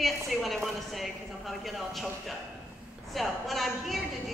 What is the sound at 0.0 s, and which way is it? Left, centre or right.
Speech, centre.